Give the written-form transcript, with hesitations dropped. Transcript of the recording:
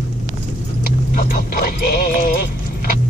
Pussy.